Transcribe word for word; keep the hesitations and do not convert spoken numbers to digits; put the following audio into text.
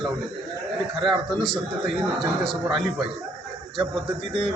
लावले आणि खऱ्या अर्थानं सत्यता ही जनतेसमोर आली पाहिजे. ज्या पद्धतीने.